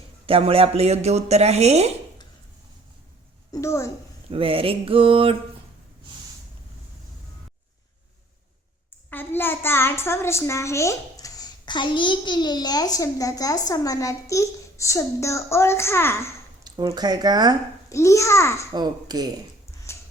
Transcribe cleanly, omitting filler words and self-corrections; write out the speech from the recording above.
त्यामुळे आपलं योग्य उत्तर आहे 2. Very good. आपला आता आठवा प्रश्न आहे. खाली दिलेल्या शब्दाचा समानार्थी शब्द ओळखा. ओळखाय का? लिहा. ओके.